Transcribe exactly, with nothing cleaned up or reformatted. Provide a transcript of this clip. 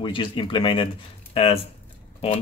which is implemented as on.